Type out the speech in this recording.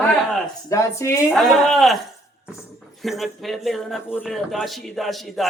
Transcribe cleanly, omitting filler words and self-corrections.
దాసి. నాకు పేరు లేదా, నాకు ఊరు లేదా, దాసి దాసి దాసి.